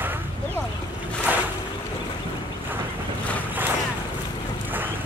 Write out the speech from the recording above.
Đúng rồi.